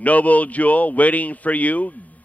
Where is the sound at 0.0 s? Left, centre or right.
Left.